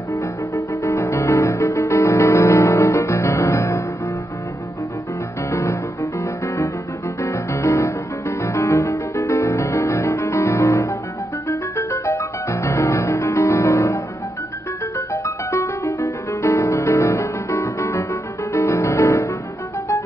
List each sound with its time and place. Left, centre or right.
0.1 s music: left
5.5 s music: left